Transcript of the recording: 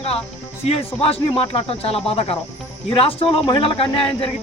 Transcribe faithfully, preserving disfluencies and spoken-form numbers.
CI Subhashini మాట్లాడటం చాలా బాధాకరం. ఈ రాష్ట్రంలో మహిళలకు అన్యాయం జరిగితే.